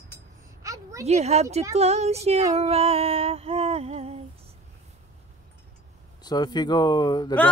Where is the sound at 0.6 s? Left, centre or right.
Centre.